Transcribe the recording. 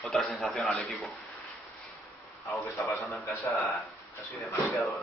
Otra sensación al equipo. Algo que está pasando en casa casi demasiado.